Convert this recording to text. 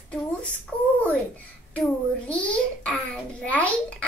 To school to read and write.